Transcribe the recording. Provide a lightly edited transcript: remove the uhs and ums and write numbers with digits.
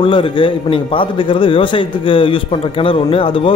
உள்ளே இருக்குது. இப்போ நீங்கள் பார்த்துட்டு இருக்கிறது விவசாயத்துக்கு யூஸ் பண்ணுற கிணறு ஒன்று, அதுபோக.